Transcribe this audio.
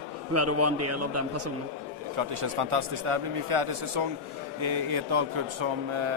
Hur är det att vara en del av den personen? Klart det känns fantastiskt. Det här blir min fjärde säsong i ett Dalkurd som